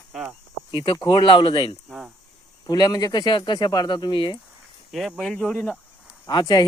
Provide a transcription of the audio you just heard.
हा. इथं खोड लावलं जाईल. हा. फुल्या म्हणजे कशा कशा पाडता तुम्ही हे? हे बैल जोडीनं. अच्छा.